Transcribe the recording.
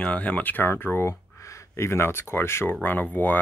How much current draw, even though it's quite a short run of wire.